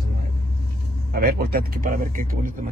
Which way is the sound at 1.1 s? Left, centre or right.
Right.